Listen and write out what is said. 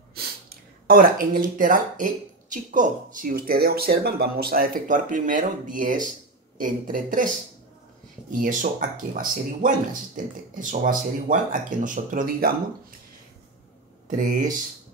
Ahora, en el literal E, chico, si ustedes observan, vamos a efectuar primero 10 entre 3. ¿Y eso a qué va a ser igual, mi asistente? Eso va a ser igual a que nosotros digamos 3.